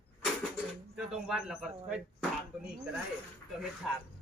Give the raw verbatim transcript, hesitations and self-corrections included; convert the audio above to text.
เจ้าต้องวัดแล้วก็ค่อยฉากตัวนี้ก็ได้ เจ้าเฮ็ดฉาก